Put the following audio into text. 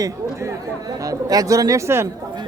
এক জোড়া নিয়ে এসছেন?